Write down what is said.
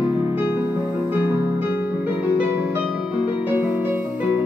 (no speech)